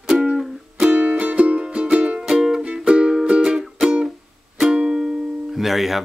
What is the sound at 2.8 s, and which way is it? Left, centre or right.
Music, centre.